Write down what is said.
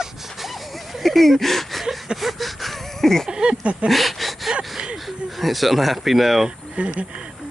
It's unhappy now.